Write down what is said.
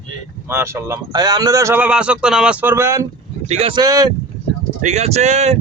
মাশাআল্লাহ। এই আপনারা সবাই পাঁচ ওয়াক্ত নামাজ পড়বেন, ঠিক আছে? ঠিক আছে।